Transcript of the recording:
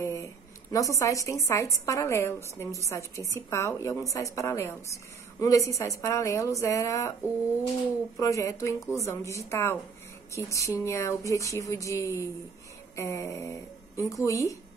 Nosso site tem sites paralelos, temos o site principal e alguns sites paralelos. Um desses sites paralelos era o projeto Inclusão Digital, que tinha o objetivo de incluir